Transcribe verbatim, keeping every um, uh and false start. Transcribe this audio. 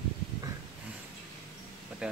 Padahal.